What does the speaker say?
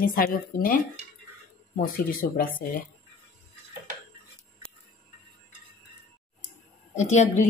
চাৰিওপিনে মচি দিছোঁ ব্ৰাছেৰে। এতিয়া গ্ৰিল।